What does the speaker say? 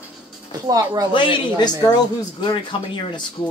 Plot relevant Lady, this girl who's literally coming here in a school